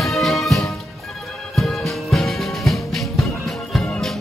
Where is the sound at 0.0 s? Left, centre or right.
Centre.